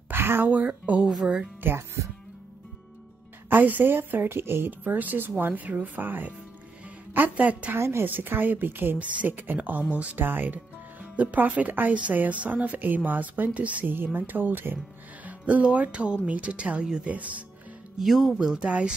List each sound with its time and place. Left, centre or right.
0.1 s a sound: right
0.5 s a woman's voice: right
1.0 s speech: centre
1.6 s speech: right
3.4 s a woman's voice: right
4.6 s a woman's voice: right
7.7 s a woman's voice: right
8.0 s a woman's voice: right
8.9 s a woman's voice: right
10.2 s a woman's voice: right
13.8 s a woman's voice: right
15.2 s speech: right
17.9 s speech: centre
18.7 s speech: right